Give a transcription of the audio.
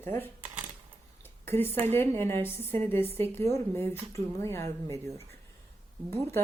Kristallerin enerjisi seni destekliyor, mevcut durumuna yardım ediyor. Burada.